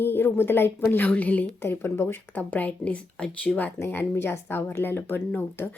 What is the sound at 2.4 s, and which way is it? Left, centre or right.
Speech, left.